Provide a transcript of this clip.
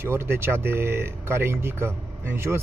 Ori de cea de care indică în jos.